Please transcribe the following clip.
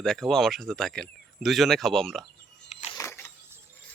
দেখাবো, আমার সাথে থাকেন, দুজনে খাবো আমরা।